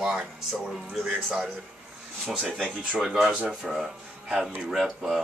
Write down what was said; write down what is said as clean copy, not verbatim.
Line, so we're really excited. I just want to say thank you, Troy Garza, for having me rep.